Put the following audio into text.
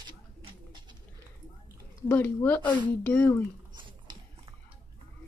Buddy, what are you doing?